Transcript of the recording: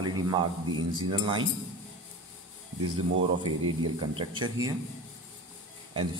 Already marked the incisional line. This is more of a radial contracture here, and the